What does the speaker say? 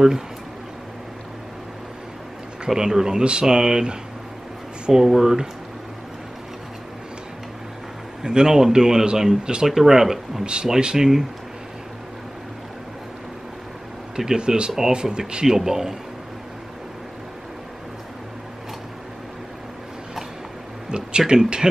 Cut under it on this side, forward. And then all I'm doing is I'm, just like the rabbit, I'm slicing to get this off of the keel bone. The chicken